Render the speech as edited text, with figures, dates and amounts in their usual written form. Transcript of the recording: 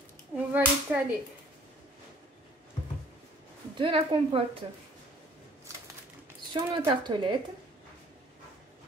On va étaler de la compote sur nos tartelettes.